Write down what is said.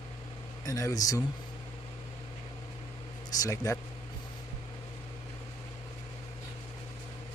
And I will zoom just like that.